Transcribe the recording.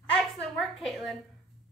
Excellent work, Caitlin.